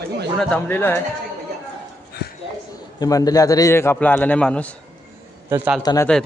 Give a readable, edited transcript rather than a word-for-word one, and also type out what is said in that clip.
पूर्ण दमलेलो आहे. हे मंडळी, आता रे एक आपला आला नाही माणूस, तर चालताना तर येत.